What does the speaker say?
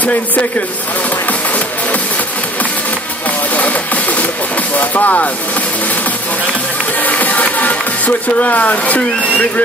10 seconds. 5. Switch around to mid.